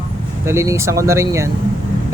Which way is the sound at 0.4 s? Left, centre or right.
Centre.